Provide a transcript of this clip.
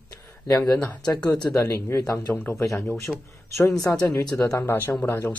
两人呢，在各自的领域当中都非常优秀。孙颖莎在女子的单打项目当中。